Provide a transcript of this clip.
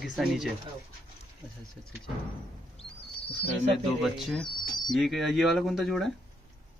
पाकिस्तानी चे। अच्छा। उसके में दो बच्चे। ये वाला कौन सा जोड़ा है?